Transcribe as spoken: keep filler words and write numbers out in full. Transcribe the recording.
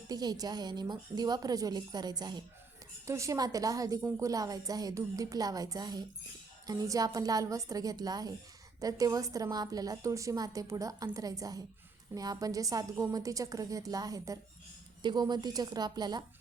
घ्यायची आहे आणि मग दिवा प्रज्वलित करायचा आहे. तुळशी मातेला हळदी कुंकू लावायचं आहे, धूपदीप लावायचं आहे आणि जे आपण लाल वस्त्र घेतलं आहे तर ते वस्त्र मग आपल्याला तुळशी मातेपुढं अंथरायचं आहे. आणि आपण जे सात गोमती चक्र घेतलं आहे तर ते गोमती चक्र आपल्याला.